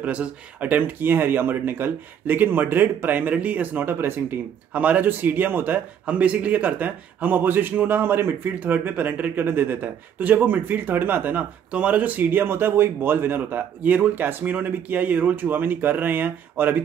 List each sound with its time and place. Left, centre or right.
0.0 s a man's voice: centre